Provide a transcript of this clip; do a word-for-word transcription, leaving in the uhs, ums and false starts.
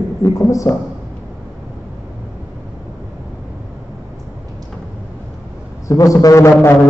E começar. Se você vai olhar para